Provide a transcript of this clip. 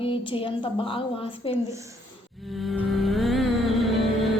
చెయ్యి అంతా బాగా వాసిపోయింది.